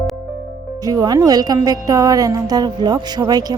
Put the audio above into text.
Everyone, welcome back to our another vlog. সবাইকে।